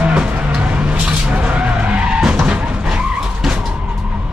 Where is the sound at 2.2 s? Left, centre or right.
Right.